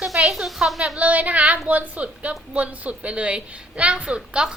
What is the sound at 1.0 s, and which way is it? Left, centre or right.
A woman's voice, right.